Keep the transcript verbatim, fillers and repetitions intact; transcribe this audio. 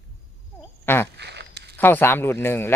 อ่ะ เข้าสามหลุดหนึ่ง